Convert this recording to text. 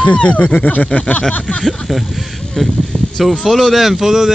So follow them, follow them.